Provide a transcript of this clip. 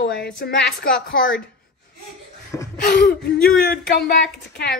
Way, it's a mascot card. I knew you'd come back. It's a cat.